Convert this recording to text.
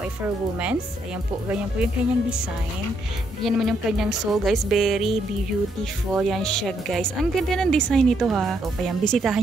Ay for women's. Ayan po, ganyan po yung kanyang design. Ganyan naman yung kanyang sole, guys. Very beautiful. Yan siya, guys. Ang ganda ng design nito ha. O, kaya bisitahin.